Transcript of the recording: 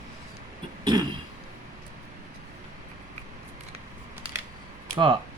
ก็